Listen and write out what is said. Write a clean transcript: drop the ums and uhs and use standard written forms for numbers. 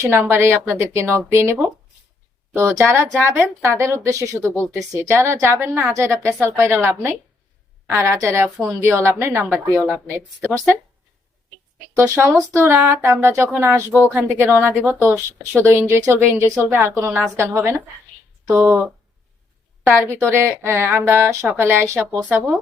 নাম্বারে আপনাদেরকে নক দিয়ে নেব। তো যারা যাবেন তাদের উদ্দেশ্যে শুধু বলতেছি, যারা যাবেন না আজাইরা পেশাল পাইরা লাভ নাই, আর আজাইরা ফোন দিয়েও লাভ নাই, নাম্বার দিয়েও লাভ নাই, বুঝতে পারছেন? তো সমস্ত রাত আমরা যখন আসবো ওখান থেকে রওনা দিব, তো শুধু এনজয় চলবে, এনজয় চলবে, আর কোনো নাচ গান হবে না। তো তার ভিতরে আমরা সকালে আইসা পৌঁছাবো।